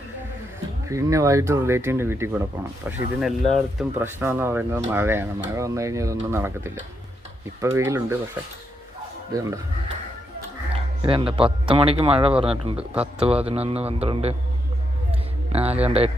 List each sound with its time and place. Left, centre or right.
0.9 s speech: centre
7.6 s speech: centre
9.3 s speech: centre
10.7 s a man's voice: centre
12.9 s speech: centre
13.2 s a man's voice: right
15.5 s a man's voice: right